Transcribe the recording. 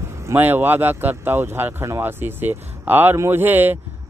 मैं वादा करता हूँ झारखंड वासी से। और मुझे।